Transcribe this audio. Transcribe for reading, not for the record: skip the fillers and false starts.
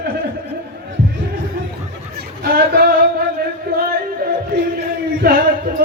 આ તો મને ચોય નથી લઈ જાતો.